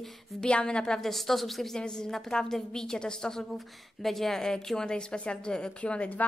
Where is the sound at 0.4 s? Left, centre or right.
Centre.